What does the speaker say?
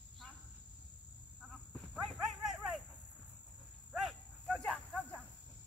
Huh? Right, right, right, right. Right. Go jump, go jump.